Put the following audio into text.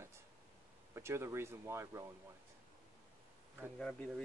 But you're the reason why Rowan won it. I'm gonna be the